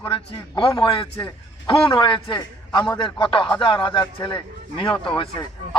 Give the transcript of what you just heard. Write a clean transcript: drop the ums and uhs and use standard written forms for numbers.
করেছি, গুম হয়েছে, খুন হয়েছে, আমাদের কত হাজার হাজার ছেলে নিহত হয়েছে।